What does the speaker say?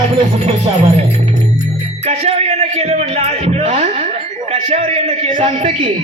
आपले खूप आभार आहे. कशावर येणं केलं म्हटलं आज इकडं? हा? कशावर येणं केलं? सांगते की.